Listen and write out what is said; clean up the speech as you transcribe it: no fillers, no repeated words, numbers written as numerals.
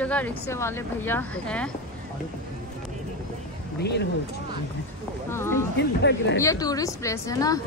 जगह रिक्शे वाले भैया हैं। भीड़ हो चुकी है। हाँ। ये टूरिस्ट प्लेस है ना।